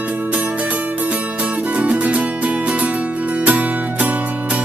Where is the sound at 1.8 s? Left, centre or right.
Right.